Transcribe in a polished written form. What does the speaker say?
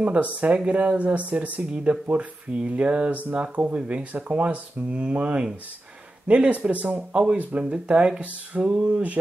Uma das regras a ser seguida por filhas na convivência com as mães. Nele, a expressão "always blame the tech" sugere.